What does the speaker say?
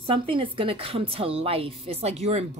Something is going to come to life. It's like you're